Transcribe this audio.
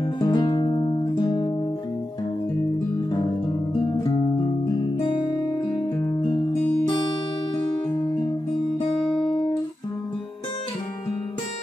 (no speech)